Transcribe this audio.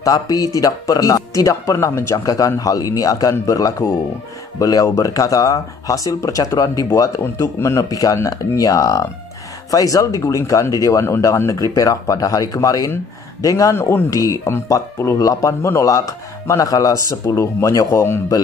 Tapi tidak pernah menjangkakan hal ini akan berlaku. Beliau berkata hasil percaturan dibuat untuk menepikannya. Faizal digulingkan di Dewan Undangan Negeri Perak pada hari kemarin dengan undi 48 menolak manakala 10 menyokong.